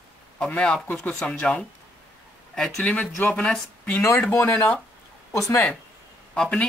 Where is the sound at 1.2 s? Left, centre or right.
Centre.